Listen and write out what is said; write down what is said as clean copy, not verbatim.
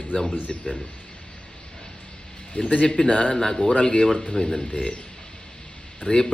Examples చెప్పాను. ఎంత చెప్పినా నాకు ఓవరాల్గా ఏమర్థమైందంటే, రేపు.